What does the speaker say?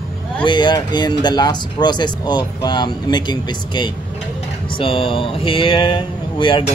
We are in the last process of making fish cake. So here we are going.